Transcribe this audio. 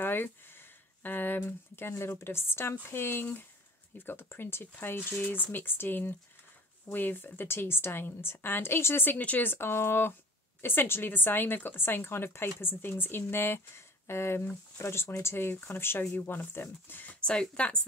Go. Again, a little bit of stamping. You've got the printed pages mixed in with the tea stains, and each of the signatures are essentially the same. They've got the same kind of papers and things in there, but I just wanted to kind of show you one of them. So that's